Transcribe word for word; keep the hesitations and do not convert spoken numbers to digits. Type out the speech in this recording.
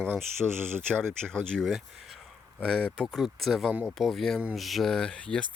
Wam szczerze, że ciary przechodziły. E, Pokrótce Wam opowiem, że jest